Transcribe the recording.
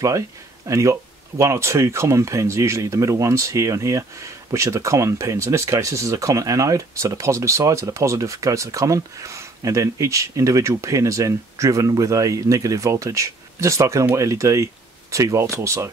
And you've got one or two common pins, usually the middle ones here and here, which are the common pins. In this case, this is a common anode, so the positive side, so the positive goes to the common, and then each individual pin is then driven with a negative voltage, just like a normal LED, 2 volts or so.